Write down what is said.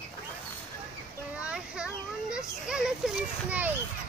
When I am on the skeleton snake.